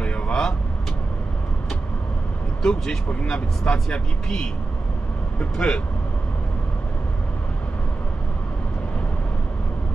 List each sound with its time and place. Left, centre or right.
0.0 s vehicle: left
2.6 s speech: centre